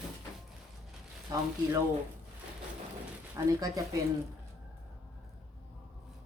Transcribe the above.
2 กิโล อันนี้ก็จะเป็น